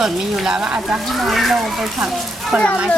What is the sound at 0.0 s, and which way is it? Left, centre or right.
A child's voice, centre.